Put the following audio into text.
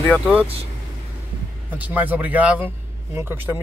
Bom dia a todos. Antes de mais, obrigado. Nunca gostei muito.